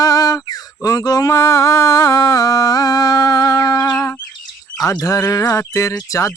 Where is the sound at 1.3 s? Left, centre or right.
Left.